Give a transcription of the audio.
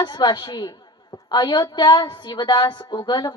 कैलासवासी अयोध्या शिवदास उगल.